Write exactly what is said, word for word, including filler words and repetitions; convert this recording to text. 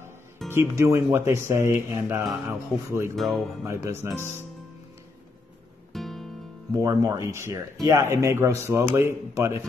Keep doing what they say, and uh, I'll hopefully grow my business more and more each year. Yeah, it may grow slowly, but if